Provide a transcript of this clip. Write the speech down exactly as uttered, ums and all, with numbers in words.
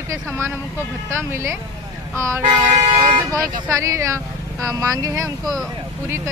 के समान हमको भत्ता मिले और और भी बहुत सारी मांगे हैं, उनको पूरी।